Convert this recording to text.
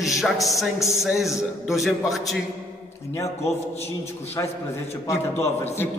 Jacques 5, 16, deuxième partie. În Iacov 5 cu 16, partea a doua, versetul.